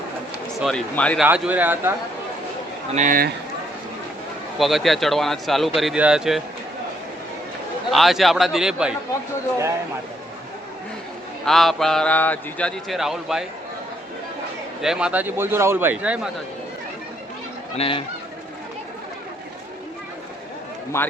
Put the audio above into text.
Sorry, મારી રાહ જોઈ રહ્યા હતા અને પગથિયા ચડવાના ચાલુ કરી દીધા છે. આ છે આપણા દિલીપભાઈ. આ આપણા જીજાજી છે રાહુલભાઈ. જય માતાજી બોલજો રાહુલભાઈ. જય માતાજી. અને.